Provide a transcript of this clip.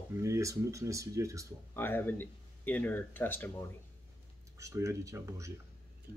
У меня есть внутреннее свидетельство, I have an inner testimony что я дитя Божье.